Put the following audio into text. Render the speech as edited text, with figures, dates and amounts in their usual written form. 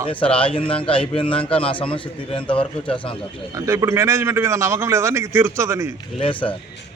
లేదు సార్, ఆగిందాక అయిపోయిందాక నా సమస్య తీరేంత వరకు చేస్తాను సార్. అంటే ఇప్పుడు మేనేజ్మెంట్ మీద నమ్మకం లేదా నీకు తీరుస్తుందని? లేదు సార్.